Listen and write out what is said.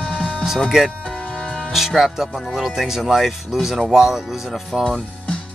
So don't get strapped up on the little things in life, losing a wallet, losing a phone.